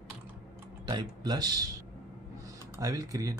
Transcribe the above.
Type blush. I will create